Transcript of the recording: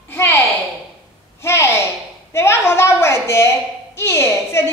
Hey, hey, de bha mọn da wẹ dẹ, ear, sẹ the